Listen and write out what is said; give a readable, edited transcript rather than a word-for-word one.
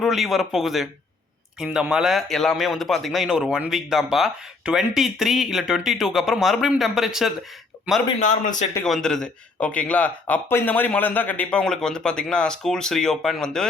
Leave வரப்போகுது. இந்த மழை எல்லாமே வந்து பார்த்தீங்கன்னா இன்னும் ஒரு ஒன் வீக் தான்ப்பா. 23 இல்லை 22க்கு அப்புறம் மறுபடியும் டெம்பரேச்சர் மறுபடியும் நார்மல் செட்டுக்கு வந்துடுது, ஓகேங்களா? அப்போ இந்த மாதிரி மழை இருந்தால் கண்டிப்பாக உங்களுக்கு வந்து பார்த்தீங்கன்னா ஸ்கூல்ஸ் ரீஓப்பன் வந்து.